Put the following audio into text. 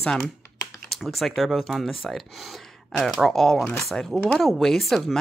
Looks like they're both on this side, or all on this side. Well, what a waste of money.